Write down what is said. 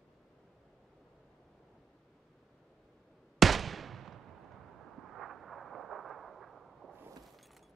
(no speech)